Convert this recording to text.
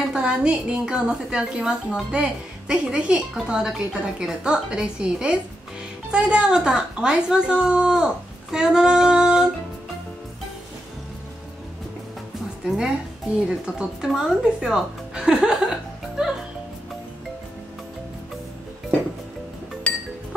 ント欄にリンクを載せておきますので、ぜひぜひご登録いただけると嬉しいです。それではまたお会いしましょう。さようなら。そしてね、ビールととっても合うんですよ。